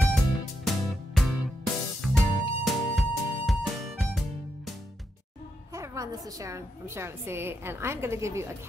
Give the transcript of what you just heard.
Hey everyone, this is Sharon from Sharon at Sea, and I'm going to give you a